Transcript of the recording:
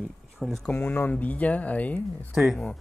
Híjole, es como una ondilla ahí. Es como.